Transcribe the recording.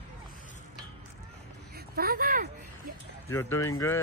Baba. You're doing good.